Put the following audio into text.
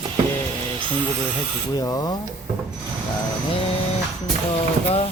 이렇게 공급을 해주고요. 그 다음에 순서가.